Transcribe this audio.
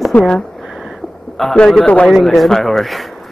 Yeah. You gotta get the lighting good. Firework.